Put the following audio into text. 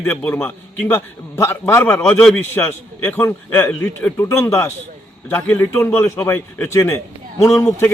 দেববর্মা, কিংবা বারবার অজয় বিশ্বাস, এখন টুটন দাস, যাকে লিটন বলে সবাই চেনে, মনুর মুখ থেকে।